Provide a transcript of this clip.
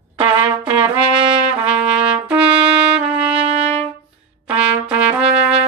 (no speech)